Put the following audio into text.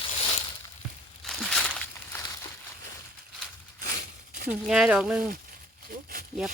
ง่ายดอกหนึ่ง เหยียบ